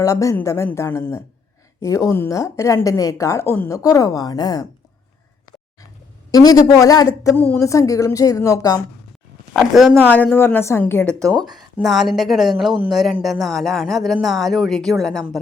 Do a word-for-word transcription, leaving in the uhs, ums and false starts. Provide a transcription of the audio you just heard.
ബന്ധം എന്താണെന്ന്. ഈ ഒന്ന് രണ്ടിനേക്കാൾ ഒന്ന് കുറവാണ്. ഇനി ഇതുപോലെ അടുത്ത മൂന്ന് സംഖ്യകളും ചെയ്ത് നോക്കാം. അടുത്തത് നാലെന്ന് പറഞ്ഞ സംഖ്യ എടുത്തു. നാലിന്റെ ഘടകങ്ങൾ ഒന്ന്, രണ്ട്, നാലാണ്. അതിൽ നാല് ഒഴികെയുള്ള നമ്പർ.